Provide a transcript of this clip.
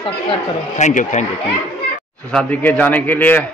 Subscribe करो। Thank you, thank you, thank you. शादी के जाने के लिए।